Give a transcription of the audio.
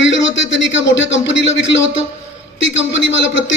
Builder होते, त्यांनी एका मोठ्या कंपनीला विकलं होतं. ती कंपनी मला प्रत्येक